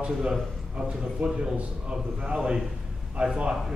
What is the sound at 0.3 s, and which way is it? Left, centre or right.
A man's voice, right.